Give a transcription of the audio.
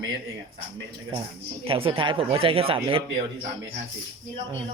เมตรเองอ่ะ3 เมตรแล้วก็3 เมตร แถวสุดท้ายผมก็ใช้แค่3 เมตร ล็อกเดียวที่3 เมตร 50 มีล็อกนี้